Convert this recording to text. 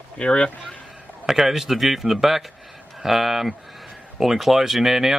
Area. Okay, this is the view from the back. All enclosed in there now.